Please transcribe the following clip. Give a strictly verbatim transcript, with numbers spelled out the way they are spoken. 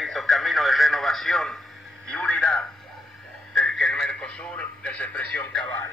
Camino de renovación y unidad del que el Mercosur es expresión cabal.